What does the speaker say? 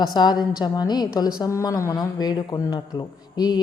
ప్రసాదించమని తులసమ్మను మనం వేడుకున్నట్లు. ఈ.